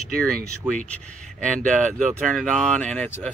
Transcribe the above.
Steering squeech, and they'll turn it on and it's a